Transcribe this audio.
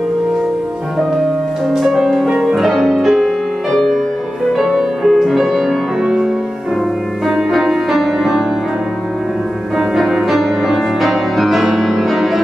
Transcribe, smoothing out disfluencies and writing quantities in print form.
(no speech)